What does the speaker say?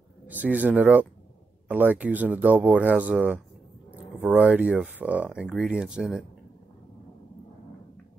Season it up. I like using adobo. It has a variety of ingredients in it.